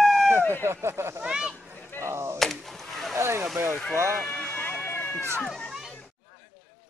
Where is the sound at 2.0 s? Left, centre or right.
Right.